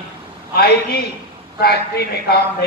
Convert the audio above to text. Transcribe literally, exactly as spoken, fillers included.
आएगी, फैक्ट्री में काम नहीं।